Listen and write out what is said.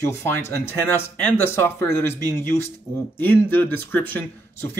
You'll find antennas and the software that is being used in the description, so feel